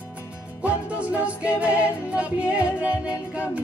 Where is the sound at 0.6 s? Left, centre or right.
Centre.